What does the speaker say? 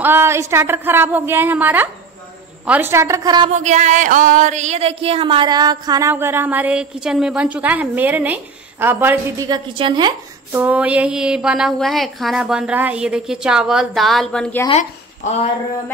Starter खराब हो गया है हमारा, और स्टार्टर खराब हो गया है। और ये देखिए हमारा खाना वगैरह हमारे किचन में बन चुका है, मेरे नहीं बड़ी दीदी का किचन है, तो यही बना हुआ है, खाना बन रहा है। ये देखिए चावल दाल बन गया है। और।